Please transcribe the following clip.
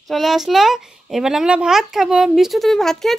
চলে আসলো। এবার আমরা ভাত খাবো। মিষ্টু, তুমি ভাত খেয়ে?